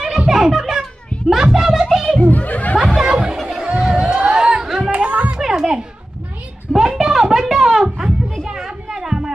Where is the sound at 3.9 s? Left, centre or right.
Centre.